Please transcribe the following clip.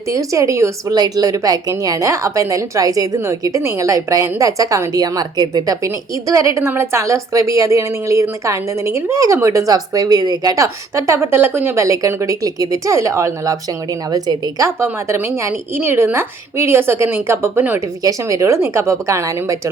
തീർച്ചയായിട്ടും യൂസ്ഫുൾ ആയിട്ടുള്ള ഒരു പാക്ക് തന്നെയാണ്. അപ്പോൾ എന്തായാലും ട്രൈ ചെയ്ത് നോക്കിയിട്ട് നിങ്ങളുടെ അഭിപ്രായം എന്താ വെച്ചാൽ കമൻറ്റ് ചെയ്യാൻ മറക്കരുത് കേട്ടോ. പിന്നെ ഇതുവരെയായിട്ട് നമ്മളെ ചാനൽ സബ്സ്ക്രൈബ് ചെയ്യാതെയാണ് നിങ്ങൾ ഇരുന്ന് കാണുന്നുണ്ടെങ്കിൽ വേഗം പോയിട്ടും സബ്സ്ക്രൈബ് ചെയ്തേക്കാം കേട്ടോ. തൊട്ടപ്പുറത്തുള്ള കുഞ്ഞു ബെല്ലൈക്കൺ കൂടി ക്ലിക്ക് ചെയ്തിട്ട് അതിൽ ഓൾ എന്നുള്ള ഓപ്ഷൻ കൂടി എനേബിൾ ചെയ്തേക്കുക. അപ്പോൾ മാത്രമേ ഞാൻ ഇനി ഇടുന്ന വീഡിയോസൊക്കെ നിങ്ങൾക്ക് അപ്പോൾ നോട്ടിഫിക്കേഷൻ വരുള്ളൂ, നിങ്ങൾക്ക് അപ്പോൾ കാണാനും പറ്റുള്ളൂ.